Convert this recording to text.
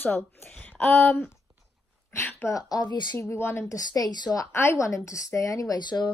But obviously we want him to stay, so I want him to stay anyway. So.